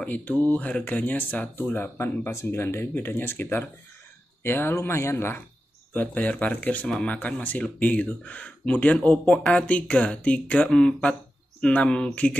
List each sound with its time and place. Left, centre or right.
0.0 s speech: centre
5.9 s speech: centre